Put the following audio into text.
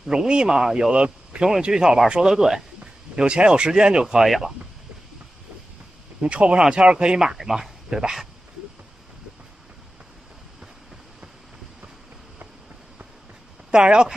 容易吗？有的评论区小伙伴说的对，有钱有时间就可以了。你抽不上签可以买嘛，对吧？但是要看。